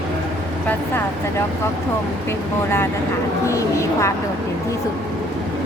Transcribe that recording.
ปราสาทสด๊กก๊อกธมเป็นโบราณสถานที่มีความโดดเด่นที่สุด